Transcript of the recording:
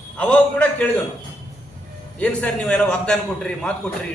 ಅವಾಗ ಕೂಡ ಕೇಳಿದನು, ಏನು ಸರ್ ನೀವೆಲ್ಲ ವಾಗ್ದಾನ ಕೊಟ್ರಿ, ಮಾತು ಕೊಟ್ರಿ.